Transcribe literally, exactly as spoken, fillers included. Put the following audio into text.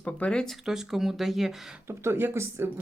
Паперець хтось кому дає. Тобто якось.